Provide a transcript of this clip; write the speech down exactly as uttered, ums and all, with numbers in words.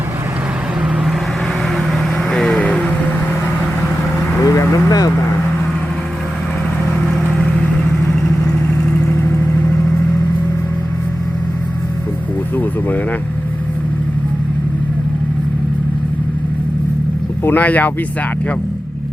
เออ ลุยแบบเนิบๆนะ คุณปู่สู้เสมอนะ คุณปู่หน้ายาวปีศาจครับ